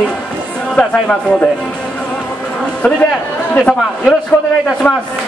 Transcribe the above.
くださいますので、それでは皆様よろしくお願いいたします。